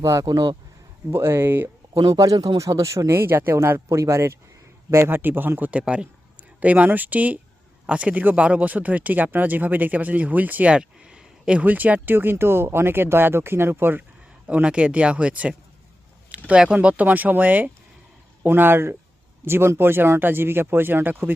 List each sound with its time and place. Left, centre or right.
0.0 s speech: right
0.3 s speech: right
1.1 s speech: right
2.0 s a man's voice: right
14.4 s speech: centre